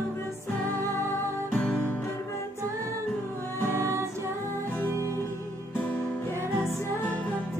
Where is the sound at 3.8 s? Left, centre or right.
Right.